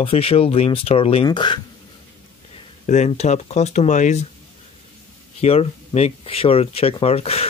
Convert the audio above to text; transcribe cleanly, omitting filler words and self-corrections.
Official Tihmstar link. Then tap customize. Here, make sure check mark.